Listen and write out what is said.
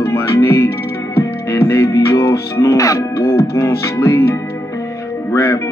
My knee, and they be off snort, woke on sleep. Rap.